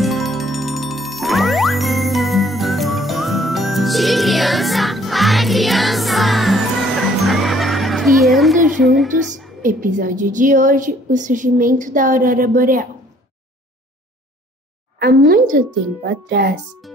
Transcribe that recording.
De criança para criança! Criando Juntos, episódio de hoje, o surgimento da aurora boreal. Há muito tempo atrás,